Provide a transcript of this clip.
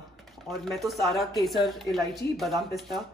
और मैं तो सारा केसर, इलायची, बादाम, पिस्ता।